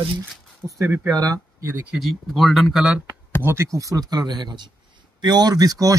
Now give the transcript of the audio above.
जी उससे भी प्यारा ये देखिए जी गोल्डन कलर, बहुत ही खूबसूरत कलर रहेगा जी। Pure viscose.